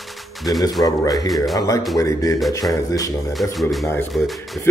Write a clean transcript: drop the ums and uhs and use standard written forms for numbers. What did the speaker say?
than this rubber right here. I like the way they did that transition on that. That's really nice, but it feels